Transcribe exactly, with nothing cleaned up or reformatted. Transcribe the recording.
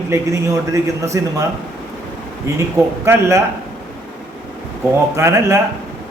ലേക്ക് നീങ്ങിക്കൊണ്ടിരിക്കുന്ന cinema ഇനി കൊക്കല്ല, കോക്കാനല്ല.